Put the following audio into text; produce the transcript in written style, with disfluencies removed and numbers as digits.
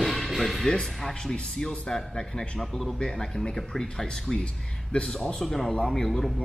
But this actually seals that connection up a little bit, and I can make a pretty tight squeeze. This is also gonna allow me a little more